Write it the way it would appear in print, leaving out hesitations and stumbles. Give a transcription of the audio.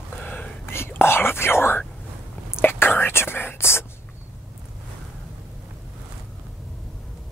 All of your encouragements.